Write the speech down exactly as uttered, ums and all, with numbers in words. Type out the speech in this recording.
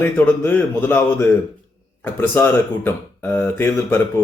அதனைத் தொடர்ந்து முதலாவது பிரசார கூட்டம், அஹ், தேர்தல் பரப்பு.